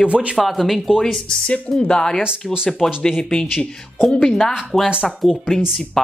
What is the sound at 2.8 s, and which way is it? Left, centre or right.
Speech, centre.